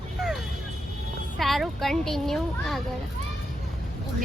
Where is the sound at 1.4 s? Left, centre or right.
Centre.